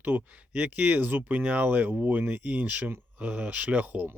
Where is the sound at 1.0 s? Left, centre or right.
Right.